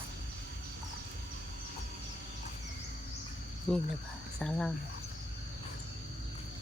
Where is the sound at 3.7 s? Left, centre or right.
Centre.